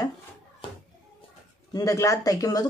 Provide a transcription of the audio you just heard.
இந்த கிளாத் தைக்கும்போது.